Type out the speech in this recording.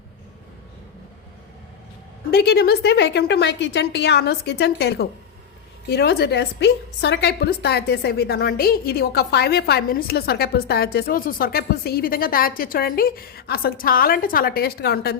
అందరికీ నమస్తే, welcome to my kitchen T Anu's kitchen Telugu. ఈరోజు రెసిపీ సొరకాయ పులుసు తయారు చేసే విధానం అండి. ఇది ఒక 5 మినిట్స్లో సొరకాయ పులుసు తయారు చేసి, రోజు సొరకాయ పులుసు ఈ విధంగా తయారు చేసి చూడండి, అసలు చాలా అంటే చాలా టేస్ట్గా ఉంటుంది.